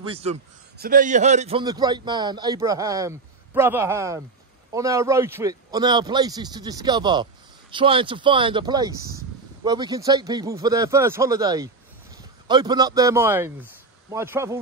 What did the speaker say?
Wisdom. So there you heard it from the great man, Abraham, Brother Ham, on our road trip, on our places to discover, trying to find a place where we can take people for their first holiday, open up their minds. My travel.